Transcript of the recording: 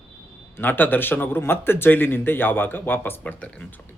ನಟ ದರ್ಶನ್ ಅವರು ಮತ್ತೆ ಜೈಲಿನಿಂದ ಯಾವಾಗ ವಾಪಸ್ ಬರ್ತಾರೆ ಅಂತ ಹೇಳಿ.